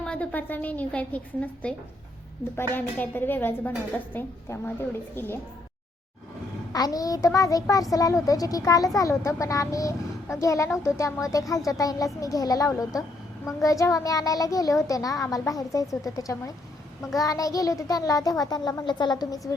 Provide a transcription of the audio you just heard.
त्यामुळे दुपारचा मेन्यू काही फिक्स नसतोय. दुपारी आम्ही काहीतरी वेगळाच बनवत असतोय, त्यामुळे तेवढीच केली आहे. आणि इथं माझं एक पार्सल आलं होतं, जे की कालच आलं होतं, पण आम्ही घ्यायला नव्हतो, त्यामुळे ते खालच्या ताईंलाच मी घ्यायला लावलं होतं. मग जेव्हा मी आणायला गेले होते ना, आम्हाला बाहेर जायचं होतं, त्याच्यामुळे मग आणायला गेले होते त्यांना, तेव्हा त्यांना म्हटलं चला तुम्हीच.